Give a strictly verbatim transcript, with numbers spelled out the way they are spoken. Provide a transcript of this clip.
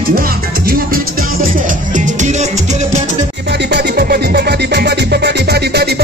One, you've been down before. Get up, get up on the body, body, body, body, body, body, body, body, body.